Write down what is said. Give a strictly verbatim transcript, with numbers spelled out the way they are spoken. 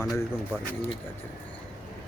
இருக்கும் பாருங்கள், இங்கே காய்ச்சிருக்கு.